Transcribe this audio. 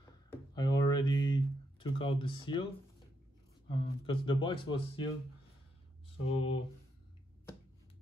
I already took out the seal because the box was sealed, so.